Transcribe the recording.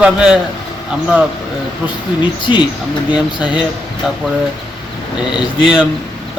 ভাবে আমরা প্রস্তুতি নিচ্ছি, আমরা ডিএম সাহেব, তারপরে এসডিএম।